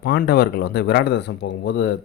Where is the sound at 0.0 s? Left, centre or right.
Left.